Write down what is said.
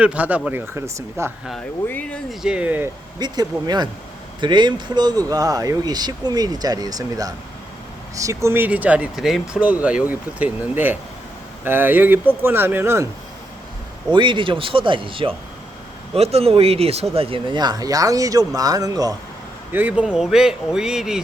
받아보니까 그렇습니다. 오일은 이제 밑에 보면 drain plug가 여기 19mm 짜리 있습니다. 19mm 짜리 drain plug가 여기 붙어 있는데 여기 뽑고 나면은 오일이 좀 쏟아지죠. 어떤 오일이 쏟아지느냐? 양이 좀 많은 거. 여기 보면 오일이.